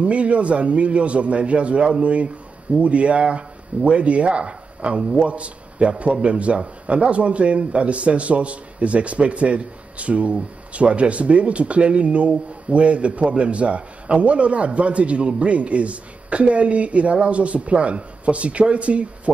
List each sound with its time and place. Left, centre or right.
0.0 s a man's voice: right